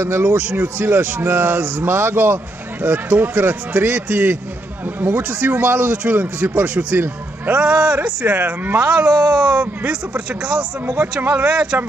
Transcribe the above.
Na Lošinju ciljaš na zmago, tokrat tretji. Mogoče si bil malo začuden, ko si prišel v cilj. Res je, malo, v bistvu pričakoval sem mogoče malo več, ampak.